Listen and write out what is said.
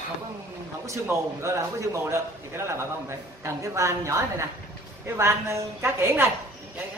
Không có sương mù, gọi là không có sương mù được. Thì cái đó là bà con phải cần cái van nhỏ này nè, cái van cá kiển này.